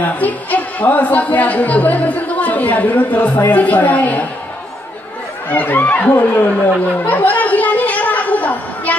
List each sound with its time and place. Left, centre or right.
0.0 s speech: left
5.5 s speech: left
7.0 s chatter: left